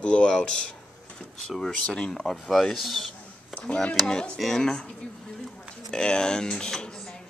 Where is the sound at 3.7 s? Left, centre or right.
Left.